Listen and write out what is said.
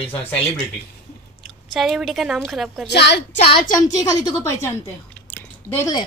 Celebrity. Celebrity का नाम खराब कर रहे हैं। चार चार चमचे खाली तुमको पहचानते हो, देख ले।